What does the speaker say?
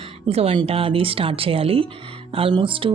ఇంకా వంట అది స్టార్ట్ చేయాలి. ఆల్మోస్ట్.